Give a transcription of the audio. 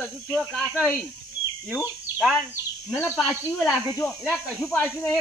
હજુ થોડો કાચા હી. એવું? તાન. ના ના, પાછી લાગે જો. એટલે કશું પાછું નહીં.